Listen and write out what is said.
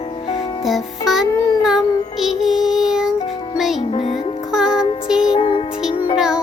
แต่ฝันลำเอียงไม่เหมือนความจริงทิ้งเรา